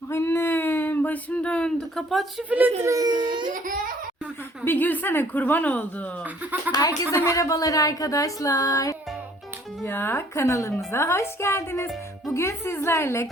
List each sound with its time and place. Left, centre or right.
0.1 s speech: left; by 2.2 s centre
2.5 s speech: right
2.8 s speech: right
4.6 s a woman's voice: left
6.7 s speech: left
7.1 s speech: left
9.8 s a woman's voice: left